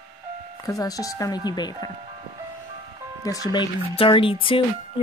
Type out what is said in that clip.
Because that's just gonna make you bathe her. Guess your baby's dirty too.